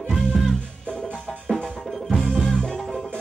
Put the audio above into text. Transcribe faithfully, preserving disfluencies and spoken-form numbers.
(no speech)